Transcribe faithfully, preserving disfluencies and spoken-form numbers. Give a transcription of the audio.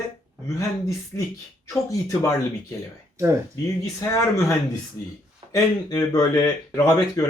Mühendislik çok itibarlı bir kelime. Evet. Bilgisayar mühendisliği. En e, böyle rağbet gören